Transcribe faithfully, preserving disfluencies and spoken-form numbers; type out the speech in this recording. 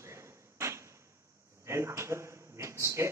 Then after next step.